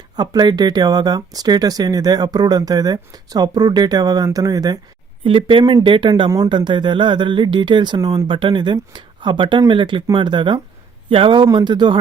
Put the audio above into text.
Apply date ಯಾವಾಗ, status ಏನಿದೆ, approved ಅಂತ ಇದೆ. So approved date ಯಾವಾಗ ಅಂತಲೂ ಇದೆ. ಇಲ್ಲಿ payment date and amount ಅಂತ ಇದೆ ಅಲ್ಲ, ಅದರಲ್ಲಿ ಡೀಟೇಲ್ಸ್ ಅನ್ನೋ ಒಂದು ಬಟನ್ ಇದೆ. ಆ ಬಟನ್ ಮೇಲೆ ಕ್ಲಿಕ್ ಮಾಡಿದಾಗ ಯಾವ್ಯಾವ ಮಂತದ್ದು.